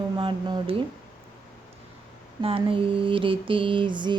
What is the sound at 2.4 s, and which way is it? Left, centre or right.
A woman's voice, right.